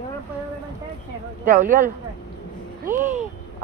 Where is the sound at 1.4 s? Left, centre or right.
Right.